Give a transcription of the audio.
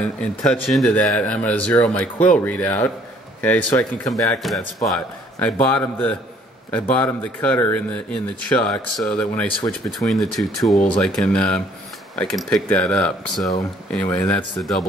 And touch into that. I'm going to zero my quill readout, okay, so I can come back to that spot. I bottomed the cutter in the chuck so that when I switch between the two tools, I can pick that up. So anyway, and that's the double.